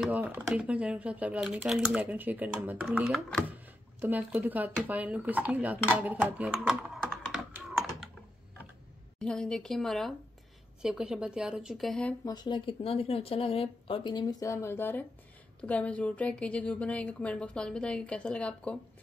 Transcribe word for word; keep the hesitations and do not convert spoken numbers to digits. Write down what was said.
और प्लीज़ मेरे चैनल को सब्सक्राइब लाजमी कर लीजिए, like and share करना मत भूलिएगा। तो मैं आपको दिखाती हूँ फाइनल लुक इसकी, लास्ट में आके दिखाती हूँ आपको। देखिए हमारा सेब का शरबत तैयार हो चुका है। माशाल्लाह कितना दिखने में अच्छा लग रहा है और पीने में ज़्यादा मज़ेदार है। तो घर में ज़रूर ट्राई कीजिए, ज़रूर बनाइएगा। कमेंट बॉक्स में बताइएगा कैसा लगा आपको।